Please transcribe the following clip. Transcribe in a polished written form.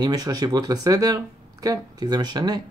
האם יש חשיבות לסדר? כן, כי זה משנה.